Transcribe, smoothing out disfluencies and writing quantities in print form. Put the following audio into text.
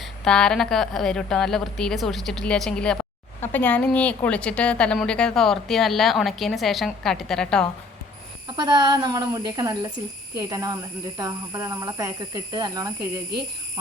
താരനൊക്കെ വരും കേട്ടോ, നല്ല വൃത്തിയിൽ സൂക്ഷിച്ചിട്ടില്ല വെച്ചെങ്കിൽ. അപ്പം ഞാനിനി കുളിച്ചിട്ട് തലമുടിയൊക്കെ തോർത്തി നല്ല ഉണക്കിയതിന് ശേഷം കാട്ടിത്തരാം കേട്ടോ. അപ്പോൾ അതാ നമ്മുടെ മുടിയൊക്കെ നല്ല സിൽക്കി ആയിട്ട് തന്നെ വന്നിട്ടുണ്ട് കേട്ടോ. അപ്പോൾ അതാ നമ്മളെ പാക്കൊക്കെ ഇട്ട് നല്ലോണം കഴുകി.